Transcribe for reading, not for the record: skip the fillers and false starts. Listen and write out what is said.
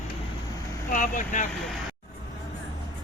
હા, બસ નાખ.